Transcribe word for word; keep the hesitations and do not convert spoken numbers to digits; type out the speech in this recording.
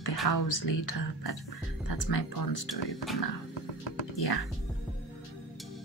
The house later, but that's my porn story for now. Yeah.